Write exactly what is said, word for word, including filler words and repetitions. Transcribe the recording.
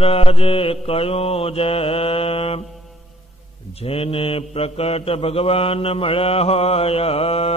મહારાજે કહ્યું છે, જેને પ્રકટ ભગવાન મળ્યા હોય.